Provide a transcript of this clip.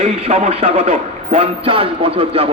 এই সমস্যা গত 50 বছর যাবত।